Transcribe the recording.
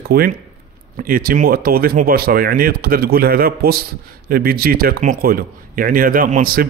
التكوين يتم التوظيف مباشرة، يعني تقدر تقول هذا poste budgétaire كما نقولوا، يعني هذا منصب.